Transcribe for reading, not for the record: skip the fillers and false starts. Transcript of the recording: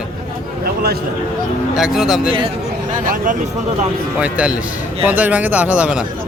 একজনও দাম দেয় 45, 50 ভাঙে তো আসা যাবে না।